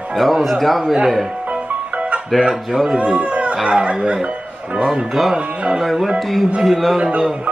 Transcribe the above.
They almost got me there. They're at Jollibee. Ah, man. Long gone. I'm like, what do you mean long gone?